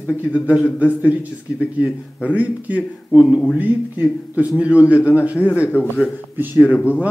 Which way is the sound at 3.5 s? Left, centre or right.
Right.